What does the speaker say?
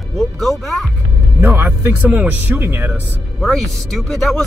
Well, go back. No, I think someone was shooting at us. What are you, stupid? That wasn't.